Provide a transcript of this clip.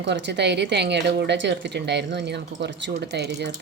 കുറച്ച് തൈര് തേങ്ങയുടെ കൂടെ ചേർത്തിട്ടുണ്ടായിരുന്നു. ഇനി നമുക്ക് കുറച്ചുകൂടെ തൈര് ചേർത്ത്.